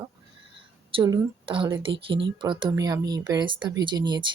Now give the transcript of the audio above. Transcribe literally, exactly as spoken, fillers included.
চলুন তাহলে দেখে নিই। প্রথমে আমি বেরেস্তা ভেজে নিয়েছি।